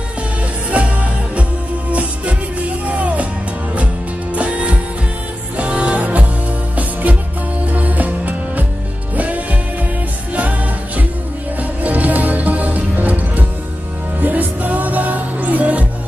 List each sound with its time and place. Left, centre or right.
0.7 s music: right
11.8 s music: right